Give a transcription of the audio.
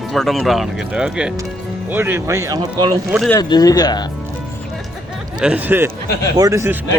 Bottom round কিন্তু। ওকে, ওরে ভাই, আমার কলম পড়ে যাচ্ছে গা। 46।